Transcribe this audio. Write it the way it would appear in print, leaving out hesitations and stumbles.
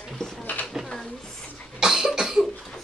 So it comes.